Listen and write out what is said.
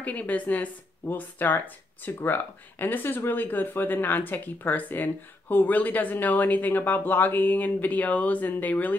Marketing business will start to grow. And this is really good for the non-techie person who really doesn't know anything about blogging and videos, and they really